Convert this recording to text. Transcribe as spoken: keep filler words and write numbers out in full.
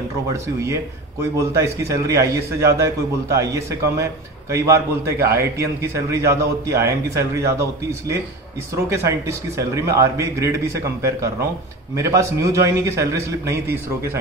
Controversy हुई है। कोई बोलता है इसकी सैलरी I A S से ज़्यादा है, कोई बोलता है आई ए एस से कम है। कई बार बोलते हैं कि आई I T N की सैलरी ज़्यादा होती है, आई I am की सैलरी ज़्यादा होती है। इसलिए इसरो के साइंटिस्ट की सैलरी मैं R B I grade B से कंपेयर कर रहा हूँ। मेरे पास न्यू ज्वाइनिंग की सैलरी स्लिप नहीं थी इसरो के।